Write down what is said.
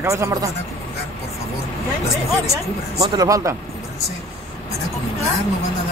Cabeza, Marta. Van a comulgar, por favor. Las mujeres cúbranse. ¿Cuánto le falta? Cúbranse. Van a comulgar, no van a dar.